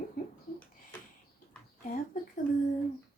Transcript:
Gel bakalım.